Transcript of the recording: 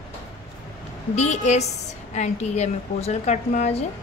DS anterior mucosal cut margin.